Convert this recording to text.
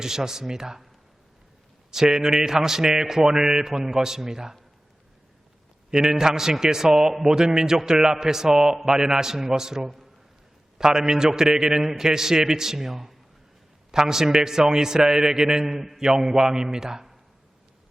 주셨습니다. 제 눈이 당신의 구원을 본 것입니다. 이는 당신께서 모든 민족들 앞에서 마련하신 것으로 다른 민족들에게는 계시의 빛이며 당신 백성 이스라엘에게는 영광입니다.